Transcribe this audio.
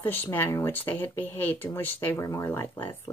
Manner in which they had behaved and wished they were more like Leslie.